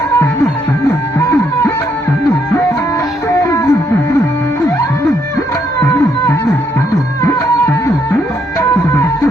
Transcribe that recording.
(no speech)